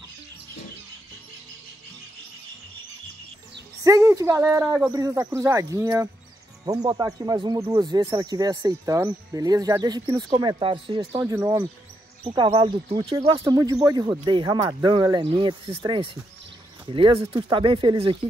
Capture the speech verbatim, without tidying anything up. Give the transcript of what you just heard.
Seguinte, galera, a Água Brisa tá cruzadinha. Vamos botar aqui mais uma ou duas vezes se ela estiver aceitando, beleza? Já deixa aqui nos comentários sugestão de nome pro cavalo do Tuti. Ele gosta muito de boi de rodeio, ramadão, elemento, esses trem assim, beleza? Tuti tá bem feliz aqui.